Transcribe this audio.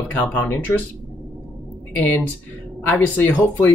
Compound interest. And obviously, hopefully